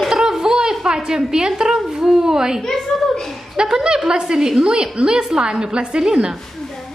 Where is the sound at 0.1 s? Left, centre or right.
Centre.